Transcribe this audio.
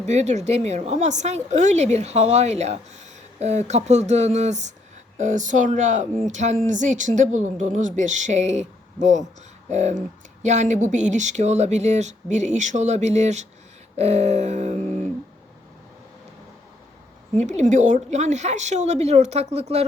Büyüdür demiyorum ama sanki öyle bir havayla kapıldığınız, sonra kendinizi içinde bulunduğunuz bir şey bu. Yani bu bir ilişki olabilir, bir iş olabilir, ne bileyim yani her şey olabilir, ortaklıklar.